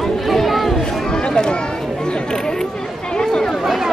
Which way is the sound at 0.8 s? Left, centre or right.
Left.